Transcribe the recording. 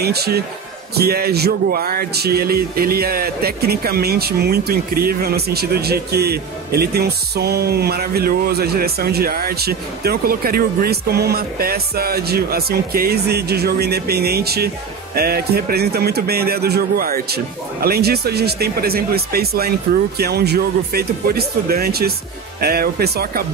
Que é jogo arte, ele é tecnicamente muito incrível no sentido de que ele tem um som maravilhoso, a direção de arte. Então eu colocaria o Gris como uma peça de, assim, um case de jogo independente que representa muito bem a ideia do jogo arte. Além disso, a gente tem, por exemplo, o Spaceline Crew, que é um jogo feito por estudantes. O pessoal acabou